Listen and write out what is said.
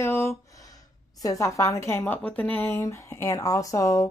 Since I finally came up with the name, and also